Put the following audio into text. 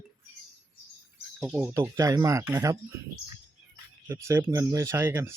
ตกอกตกใจมากนะครับ เก็บเซฟเงินไว้ใช้กัน